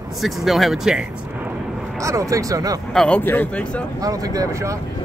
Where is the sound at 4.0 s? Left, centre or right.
Centre.